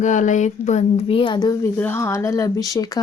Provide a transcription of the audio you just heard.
ಆಲಯಕ್ಕೆ ಬಂದ್ವಿ. ಅದು ವಿಗ್ರಹ ಹಾಲಲ್ಲಿ ಅಭಿಷೇಕ.